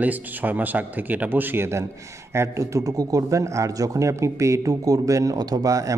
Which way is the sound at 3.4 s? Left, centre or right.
Right.